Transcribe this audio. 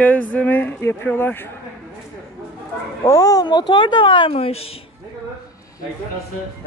Gözleme yapıyorlar. Oo, motor da varmış.